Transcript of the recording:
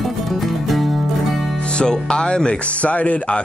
So I'm excited. I